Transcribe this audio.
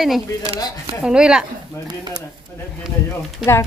นี่ บินนั่นแหละ ของนุ้ยละ มันบินนั่นแหละมันได้บินน่ะโยม ลา